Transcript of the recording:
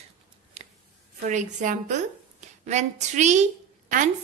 For example, when 3 and